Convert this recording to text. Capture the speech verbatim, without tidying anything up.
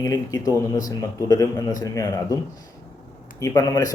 എനിക്ക് തോന്നുന്ന സിനിമ തുടരും എന്ന സിനിമയാണ്. അതും ഈ പറഞ്ഞ പോലെ.